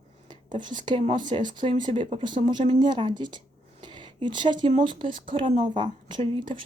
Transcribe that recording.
Te wszystkie emocje, z którymi sobie po prostu możemy nie radzić. I trzeci mózg to jest kora nowa, czyli te